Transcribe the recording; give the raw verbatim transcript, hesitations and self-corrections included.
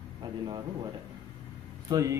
ಹದಿನಾರೂವರೆ. So ಈ.